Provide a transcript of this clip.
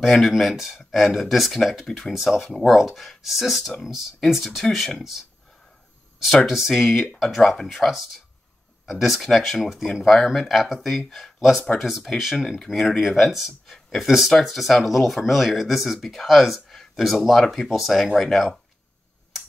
Abandonment and a disconnect between self and world, systems, institutions start to see a drop in trust, a disconnection with the environment, apathy, less participation in community events. If this starts to sound a little familiar, this is because there's a lot of people saying right now,